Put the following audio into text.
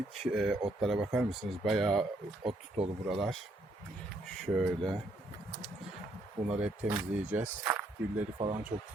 Otlara bakar mısınız? Bayağı ot dolu buralar. Şöyle. Bunları hep temizleyeceğiz. Gülleri falan çok.